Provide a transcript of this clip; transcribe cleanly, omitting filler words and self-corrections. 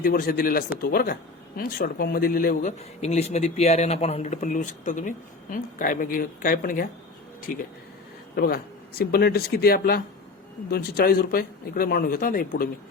वर्ष दिलेला असतो तो, बरं का. शॉर्ट फॉर्ममध्ये लिहिलं आहे बघा. इंग्लिशमध्ये PRN upon 100 पण लिहू शकता तुम्ही. काय पण घ्या, ठीक आहे. तर बघा, सिम्पल इंटरेस्ट किती आहे आपला? 240 रुपये. इकडे मांडून घेतो ना पुढे मी.